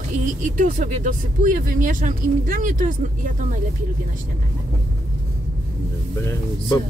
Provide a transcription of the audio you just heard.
I to sobie dosypuję, wymieszam i dla mnie to jest, ja to najlepiej lubię na śniadanie.